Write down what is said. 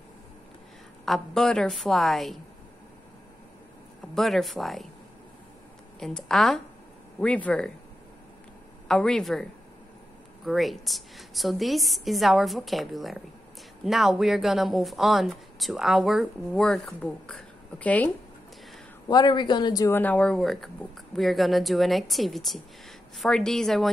A butterfly. A butterfly. And a river. A river. Great. So this is our vocabulary. Now we are gonna move on to our workbook, okay? What are we gonna do on our workbook? We are gonna do an activity. For this, I want